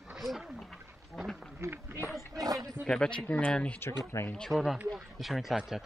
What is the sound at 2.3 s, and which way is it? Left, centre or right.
Speech, right.